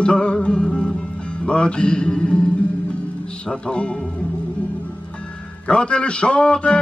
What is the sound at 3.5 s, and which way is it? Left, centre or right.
Speech, centre.